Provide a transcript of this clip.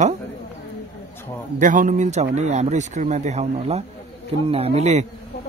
देखाउनु मिल्छ भने हाम्रो स्क्रिनमा देखाउनु होला, किन हामीले।